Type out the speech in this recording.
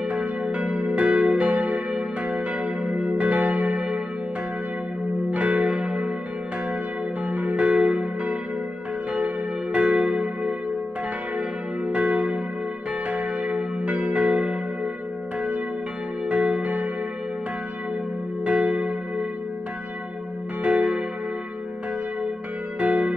(no speech)